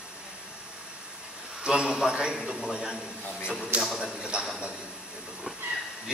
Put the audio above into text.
Tuhan mau pakai untuk melayani. Amin. Seperti apa tadi dikatakan tadi. Gitu.